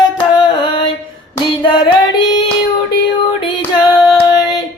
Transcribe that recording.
થાય, નીંદરડી ઉડી ઉડી જાય.